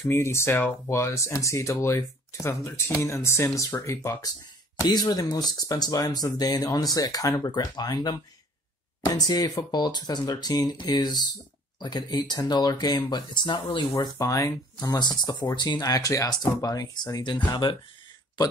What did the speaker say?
Community sale was NCAA 2013 and The Sims for $8. These were the most expensive items of the day, and honestly, I kind of regret buying them. NCAA Football 2013 is like an $8, $10 game, but it's not really worth buying unless it's the 14. I actually asked him about it. He said he didn't have it. But